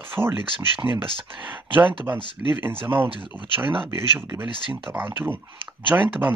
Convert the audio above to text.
Four legs مش اتنين بس. Giant pandas live in the mountains of China، بيعيشوا في جبال الصين، طبعا true. Giant pandas.